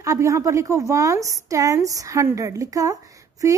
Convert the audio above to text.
अब यहाँ पर लिखो ones, tens, hundred लिखा। फिर।